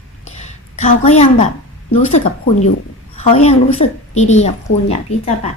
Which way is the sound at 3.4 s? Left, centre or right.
Centre.